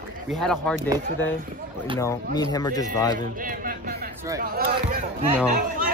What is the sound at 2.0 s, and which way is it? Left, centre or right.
Speech, centre.